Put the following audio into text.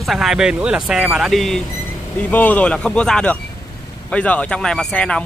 Sang hai bên có nghĩa là xe mà đã đi vô rồi là không có ra được. Bây giờ ở trong này mà xe nào.